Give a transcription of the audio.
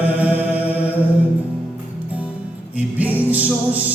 І більшого.